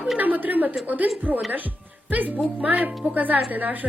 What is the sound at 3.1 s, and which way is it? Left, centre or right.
Speech, right.